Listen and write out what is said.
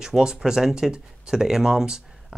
Was presented to the Imams.